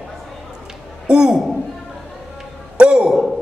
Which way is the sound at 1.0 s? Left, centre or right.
Centre.